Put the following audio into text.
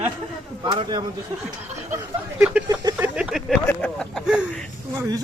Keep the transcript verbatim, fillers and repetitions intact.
বারো টাকা পঞ্চাশ।